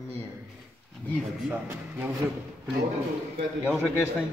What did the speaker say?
Не, диск сам. Я уже, блин, конечно,